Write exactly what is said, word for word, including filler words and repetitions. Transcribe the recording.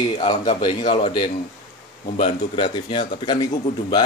Alangkah baiknya kalau ada yang membantu kreatifnya, tapi kan itu kudu.